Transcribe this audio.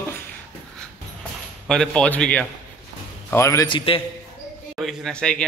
अरे पहुंच भी गया। और मेरे चीते किसी ने ऐसा ही किया।